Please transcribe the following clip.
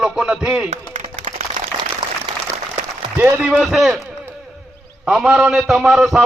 લોકો નથી. જે દિવસે અમારો ને તમારો.